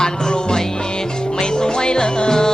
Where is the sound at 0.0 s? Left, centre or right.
Left.